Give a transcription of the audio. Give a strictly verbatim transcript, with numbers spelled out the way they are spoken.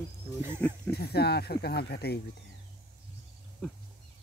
आखिर कहाँ भेटै बिटे।